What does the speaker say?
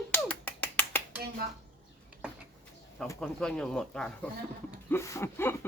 เก่งบ่ สองคนช่วยหนึ่งหมดค่ะ